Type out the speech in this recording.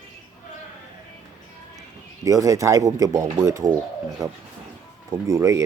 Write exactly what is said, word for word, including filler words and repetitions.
เดี๋ยวท้ายๆผมจะบอกเบอร์โทรนะครับ ผมอยู่ร้อยเอ็ด